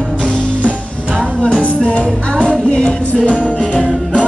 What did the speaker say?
I wanna stay out here till the end.